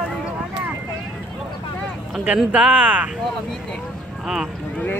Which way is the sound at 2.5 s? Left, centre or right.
Centre.